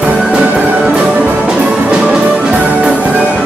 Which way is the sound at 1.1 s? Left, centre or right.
Right.